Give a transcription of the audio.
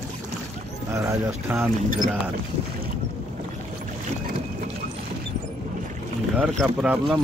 Rajasthan, Gujarat. घर का problem.